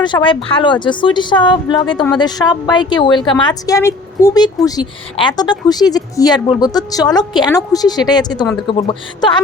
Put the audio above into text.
সবাই ভালো আছো। সুইটি সব ব্লগে তোমাদের সবাইকে welcome. আজকে আমি খুবই খুশি, এতটা খুশি যে কী আর বলবো। তো চলো কেন খুশি সেটাই আজকে তোমাদেরকে বলবো। তো।